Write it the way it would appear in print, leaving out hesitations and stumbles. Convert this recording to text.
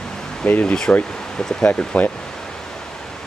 Made in Detroit at the Packard plant.